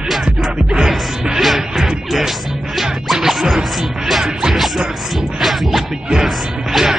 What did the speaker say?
Gas, the gas, the gas. Till it's up, see, till it's up, see, the gas, the gas.